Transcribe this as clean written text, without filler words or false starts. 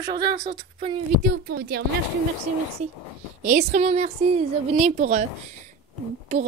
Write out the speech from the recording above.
Aujourd'hui, on se retrouve pour une vidéo pour vous dire merci, merci, merci. Et extrêmement merci les abonnés pour